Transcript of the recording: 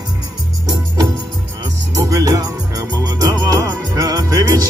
А смуглянка, молдаванка, ты.